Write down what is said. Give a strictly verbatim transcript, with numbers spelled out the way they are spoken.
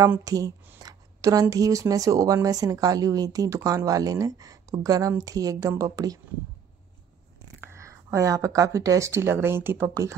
थी, तुरंत ही उसमें से ओवन में से निकाली हुई थी दुकान वाले ने, तो गर्म थी एकदम पपड़ी। और यहाँ पर काफ़ी टेस्टी लग रही थी पपड़ी।